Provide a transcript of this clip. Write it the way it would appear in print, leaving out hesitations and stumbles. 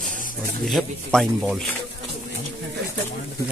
और ये है पाइन बॉल।